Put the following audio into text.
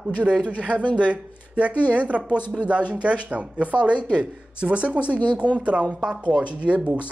o direito de revender. E aqui entra a possibilidade em questão. Eu falei que se você conseguir encontrar um pacote de e-books